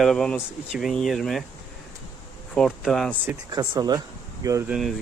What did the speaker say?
Arabamız 2020 Ford Transit kasalı, gördüğünüz.